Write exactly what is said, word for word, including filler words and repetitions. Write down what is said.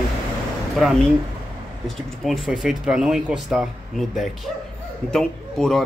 Pra mim, esse tipo de ponte foi feito pra não encostar no deck. Então, por hora.